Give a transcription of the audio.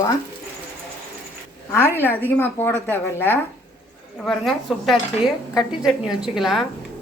Oil அதிகமாக போட தேவையில்ல. பாருங்கள், சுட்டாச்சு. கட்டி சட்னி வச்சுக்கலாம்.